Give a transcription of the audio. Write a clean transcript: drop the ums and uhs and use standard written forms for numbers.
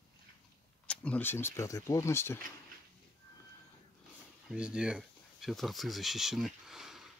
0,75 плотности. Везде все торцы защищены.